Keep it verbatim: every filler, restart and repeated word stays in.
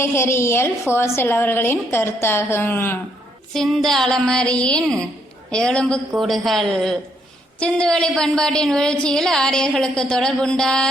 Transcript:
Gregory L fossil அவர்களின் கருத்தாகும். சிந்து அலமாரியின் எலும்புக்கூடுகள். சிந்துவெளி பண்பாட்டின் வீழ்ச்சியில் ஆரியர்களுக்கு தொடர்புண்டா?